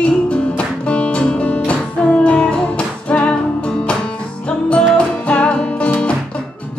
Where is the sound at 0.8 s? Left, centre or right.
Left.